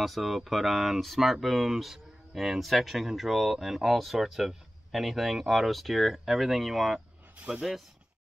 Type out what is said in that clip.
Also put on smart booms and section control and all sorts of anything, Autosteer, everything you want. But this.